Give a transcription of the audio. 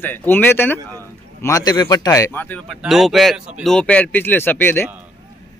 कुमेत है ना? माथे पे पट्टा है। माथे पे पट्टा। दो पैर पिछले सफेद है।